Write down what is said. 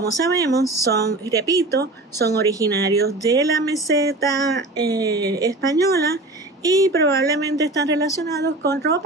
Como sabemos, son, repito, son originarios de la meseta española y probablemente están relacionados con ropa.